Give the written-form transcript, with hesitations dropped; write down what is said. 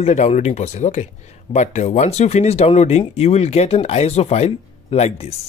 The downloading process, okay. But once you finish downloading, you will get an ISO file like this.